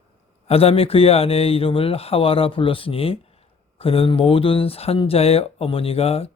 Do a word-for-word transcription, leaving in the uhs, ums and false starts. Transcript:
아담이 그의 아내의 이름을 하와라 불렀으니 그는 모든 산자의 어머니가.